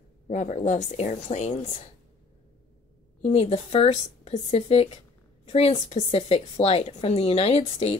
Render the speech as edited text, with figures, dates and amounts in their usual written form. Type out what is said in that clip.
Robert loves airplanes. He made the first trans-Pacific flight from the United States.